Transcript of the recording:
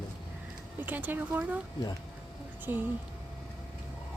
You can take a photo? Yeah. Okay.